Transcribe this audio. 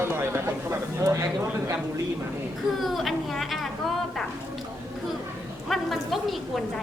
หน่อยนะคนเข้ามาแบบนี้ เออแอร์คิดว่าเป็นการบูลลี่มั้ย คืออันเนี้ยแอร์ก็แบบ คือมันก็มีกวนใจ